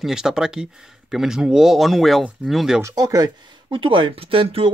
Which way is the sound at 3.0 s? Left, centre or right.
Right.